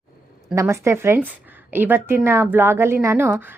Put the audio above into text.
ನಮಸ್ತೆ ಫ್ರೆಂಡ್ಸ್, ಇವತ್ತಿನ ವ್ಲಾಗಲ್ಲಿ ನಾನು